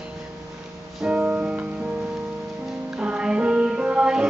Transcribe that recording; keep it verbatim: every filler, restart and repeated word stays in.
I leave.